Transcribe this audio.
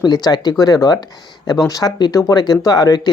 মিলি 4টি করে রড এবং 7 ফিট উপরে কিন্তু আরও একটি।